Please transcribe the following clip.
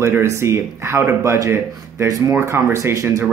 Literacy, how to budget. There's more conversations around.